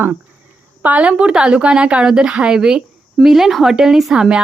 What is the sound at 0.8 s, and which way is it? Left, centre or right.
Speech, right.